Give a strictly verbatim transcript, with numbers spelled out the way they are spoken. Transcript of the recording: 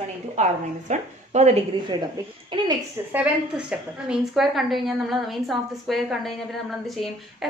Into r minus one for the degree freedom. ഇനി next seventh step, mean square കണ്ടു കഴിഞ്ഞാൽ, നമ്മൾ mean sum of the square കണ്ടു കഴിഞ്ഞാൽ പിന്നെ നമ്മൾ എന്ത് ചെയ്യും?